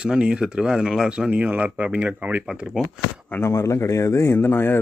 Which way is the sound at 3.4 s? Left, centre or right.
Left.